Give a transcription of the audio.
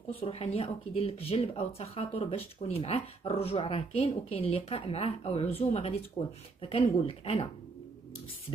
طقوس روحانية أو كيدير لك جلب أو تخاطر باش تكوني معاه. الرجوع راه كاين، وكاين لقاء معاه أو عزومة غادي تكون. فكنقول لك أنا.